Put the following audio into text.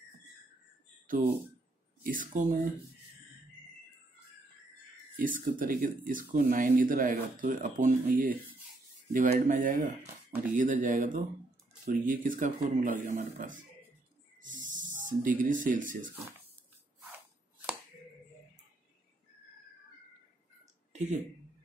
तो इसको मैं इस तरीके, इसको 9 इधर आएगा तो अपॉन ये डिवाइड में आ जाएगा और ये इधर जाएगा तो ये किसका फॉर्मूला हो गया हमारे पास, डिग्री सेल्सियस का, ठीक है।